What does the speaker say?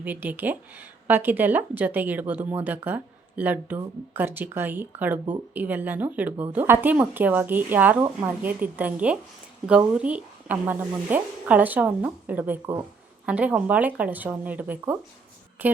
ನೈವೇದ್ಯಕ್ಕೆ. ಬಾಕಿದೆಲ್ಲ ಜೊತೆಗೆ ಇಡ್ಬೋದು. ಮೋದಕ, ಲಡ್ಡು, ಕರ್ಜಿಕಾಯಿ, ಕಡುಬು ಇವೆಲ್ಲನೂ ಇಡ್ಬೋದು. ಅತಿ ಮುಖ್ಯವಾಗಿ ಯಾರು ಮರೆಯದಿದ್ದಂಗೆ ಗೌರಿ ಅಮ್ಮನ ಮುಂದೆ ಕಳಶವನ್ನು ಇಡಬೇಕು. ಅಂದರೆ ಹೊಂಬಾಳೆ ಕಳಶವನ್ನು ಇಡಬೇಕು.